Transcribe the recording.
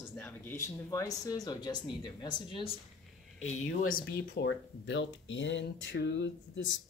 Navigation devices or just need their messages. A USB port built into this.